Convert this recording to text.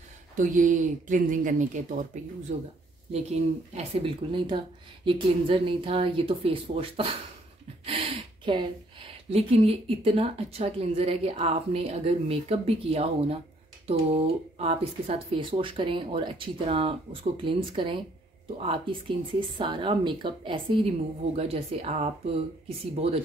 तो ये क्लिनजिंग करने के तौर पे यूज़ होगा, लेकिन ऐसे बिल्कुल नहीं था। ये क्लिनज़र नहीं था, ये तो फेस वॉश था। खैर, लेकिन ये इतना अच्छा क्लिनज़र है कि आपने अगर मेकअप भी किया हो ना तो आप इसके साथ फेस वॉश करें और अच्छी तरह उसको क्लिनस करें तो आपकी स्किन से सारा मेकअप ऐसे ही रिमूव होगा जैसे आप किसी बहुत।